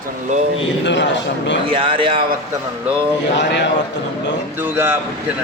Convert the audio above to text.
హిందూ రాష్ట్రంలో ఈ ఆర్యావర్తనంలో హిందూగా పుట్టిన.